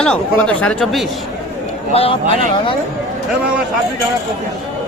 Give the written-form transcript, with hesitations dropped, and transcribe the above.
কত? 24.5। 26।